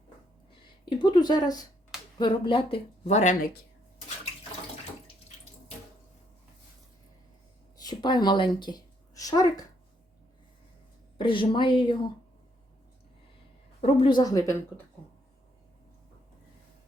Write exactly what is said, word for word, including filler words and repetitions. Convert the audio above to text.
І буду зараз виробляти вареники. Щипаю маленький шарик, прижимаю його, роблю заглибинку таку.